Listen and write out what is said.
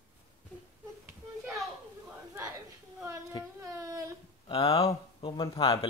ไม่ใช่ขอใส่นอนเงิน เอ้าก็มันผ่านไป